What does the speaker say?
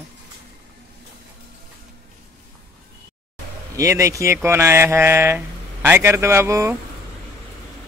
ये देखिए कौन आया है, हाय कर दो बाबू।